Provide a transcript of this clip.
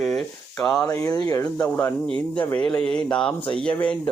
காலையில் எழுந்தவுடன் இந்த வேலையை நாம் செய்ய வேண்டும்.